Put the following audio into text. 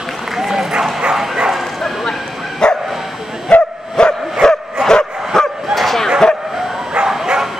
Down.